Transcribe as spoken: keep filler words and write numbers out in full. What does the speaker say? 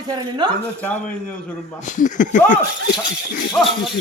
సరే నిన్ను. కింద చామైంది చూడమ్మా. ఓ!